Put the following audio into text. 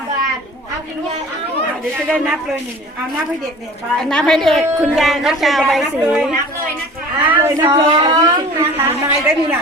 บาทเอาคุณยายเอา เดี๋ยวจะได้นับเลยนี่เอานับให้เด็กเนี่ยไป นับให้เด็กคุณยายเขาจะเอาใบสี นับเลยนะคะ นับเลยนับเลย20 20มาอีกแล้วนี่นะ